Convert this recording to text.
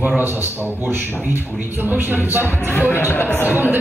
Два раза стал больше пить, курить и материться. Започнах два пъти повече да псувам, да.